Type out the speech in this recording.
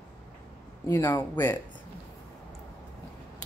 you know, width.